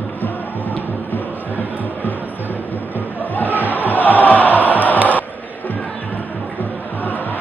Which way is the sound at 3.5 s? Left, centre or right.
Right.